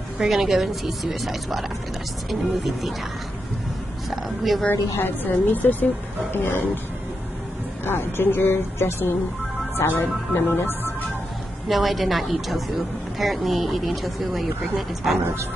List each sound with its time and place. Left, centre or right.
0.2 s a woman's voice: centre
4.1 s a sound: centre
4.9 s a woman's voice: left
7.8 s speech: left
11.7 s a woman's voice: centre